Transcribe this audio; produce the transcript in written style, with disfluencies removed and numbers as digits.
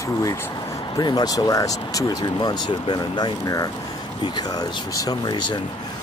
2 weeks, pretty much the last 2 or 3 months have been a nightmare because for some reason